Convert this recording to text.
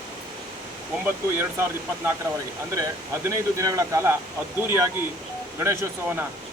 9/2024ರವರೆಗೆ, ಅಂದರೆ 15 ದಿನಗಳ ಕಾಲ ಅದ್ಧೂರಿಯಾಗಿ ಗಣೇಶೋತ್ಸವನ.